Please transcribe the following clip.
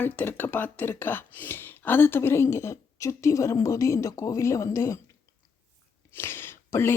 தெற்க பார்த்துருக்கா. அதை தவிர இங்கே சுற்றி வரும்போது இந்த கோவிலில் வந்து பிள்ளை.